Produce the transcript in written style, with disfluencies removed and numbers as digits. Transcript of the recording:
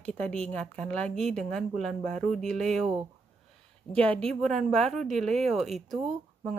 Kita diingatkan lagi dengan bulan baru di Leo. Jadi bulan baru di Leo itu